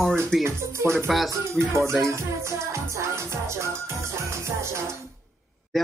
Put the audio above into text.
On repeat for the past 3-4 days.